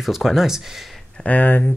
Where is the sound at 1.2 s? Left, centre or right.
Left.